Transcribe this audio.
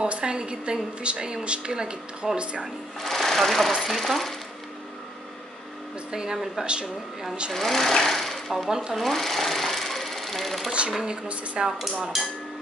هو سهل جدا، مفيش اي مشكلة جدا خالص، يعني طريقه بسيطة. وازاي نعمل بقى يعني شروال أو بنطلون ما ياخدش منك نص ساعة كله على بعض.